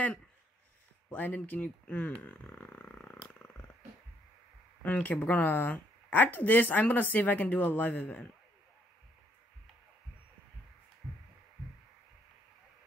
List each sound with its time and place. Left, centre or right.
1.1 s speech: left
4.8 s speech: centre